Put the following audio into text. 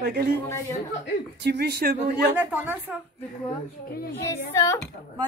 Magali, tu muches mon lien. T'en as ça? De quoi? J'ai ça.